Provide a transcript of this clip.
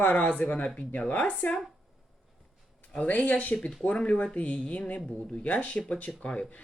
Рази вона піднялася, але я ще підкормлювати її не буду. Я ще почекаю.